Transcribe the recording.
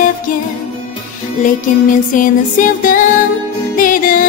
Lekin men seni sevdim, deydi.